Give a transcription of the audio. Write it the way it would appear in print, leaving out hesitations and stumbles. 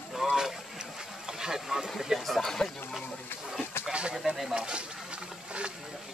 មកហេតុមកទៀតខ្ញុំមិន មិនទៅនេះមក។